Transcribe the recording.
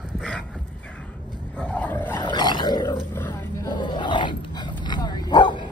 I know. Sorry.